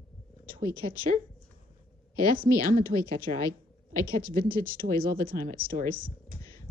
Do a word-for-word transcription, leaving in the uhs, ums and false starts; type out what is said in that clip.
Toy catcher. Hey, that's me. I'm a toy catcher. I, I catch vintage toys all the time at stores.